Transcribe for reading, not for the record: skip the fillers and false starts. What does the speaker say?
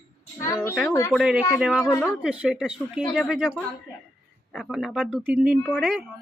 ওটা উপরে রেখে দেওয়া হলো যে সেটা শুকিয়ে যাবে যখন। এখন আবার 2-3 দিন পরে।